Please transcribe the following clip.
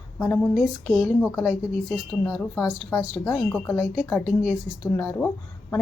మన ముందే స్కేలింగ్ ఒకరు అయితే తీసేస్తున్నారు ఫాస్ట్ ఫాస్ట్గా, ఇంకొకరు అయితే కటింగ్ చేసిస్తున్నారు.